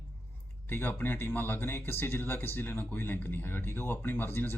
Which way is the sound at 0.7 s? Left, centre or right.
Left.